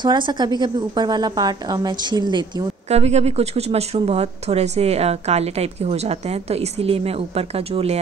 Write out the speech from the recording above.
थोड़ा सा कभी कभी ऊपर वाला पार्ट मैं छील देती हूँ। कभी कभी कुछ कुछ मशरूम बहुत थोड़े से काले टाइप के हो जाते हैं, तो इसीलिए मैं ऊपर का जो लेयर।